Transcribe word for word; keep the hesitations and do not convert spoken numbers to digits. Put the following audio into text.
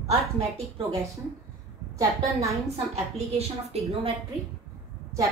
Arithmetic progression. Chapter nine, some application of trigonometry.